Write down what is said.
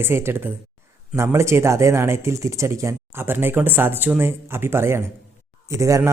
ഏറ്റെടുത്തത്. നമ്മൾ ചെയ്ത അതേ നാണയത്തിൽ തിരിച്ചടിക്കാൻ അപർണയെക്കൊണ്ട് സാധിച്ചു എന്ന് അഭി പറയാണ്. ഇത് കാരണം.